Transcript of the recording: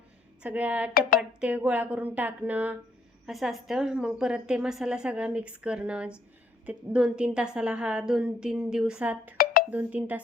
सगळ्या टपाट ते गोळा करून टाकणं असं असतं. मग परत ते मसाला सगळा मिक्स करणं, ते 2-3 तासाला, हा 2-3 दिवसात 2-3 तास.